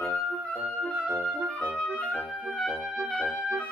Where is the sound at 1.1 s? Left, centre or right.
Centre.